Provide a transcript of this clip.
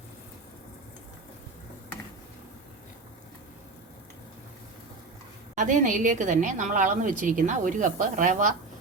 അതേ നെയ്യിലേക്ക് തന്നെ നമ്മൾ അളന്ന് വെച്ചിരിക്കുന്ന 1 കപ്പ് റവ